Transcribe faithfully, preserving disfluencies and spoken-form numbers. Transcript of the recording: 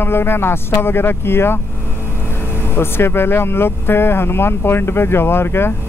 हम लोग ने नाश्ता वगैरह किया। उसके पहले हम लोग थे हनुमान पॉइंट पे जवाहर के।